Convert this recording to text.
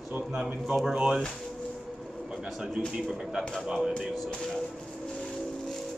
Suot namin coverall. Pag nasa duty, pag nagtatrabaho, ito yung suot namin.